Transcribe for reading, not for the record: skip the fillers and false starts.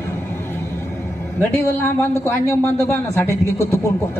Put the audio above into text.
ᱜᱟᱹᱰᱤ ᱵᱟᱞᱟ ᱵᱟᱝ ᱫᱚᱠᱚ ᱟᱸᱡᱚᱢ ᱵᱟᱝ ᱫᱚ ᱵᱟᱝ, ᱥᱟᱰᱮ ᱛᱮᱜᱮ ᱠᱚ ᱛᱩᱠᱩᱱ ᱠᱚᱜ᱾